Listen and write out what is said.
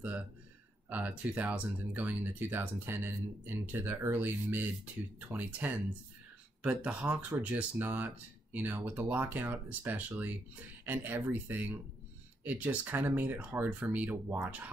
The 2000s and going into 2010 and into the early and mid to 2010s. But the Hawks were just not, you know, with the lockout especially and everything, it just kind of made it hard for me to watch.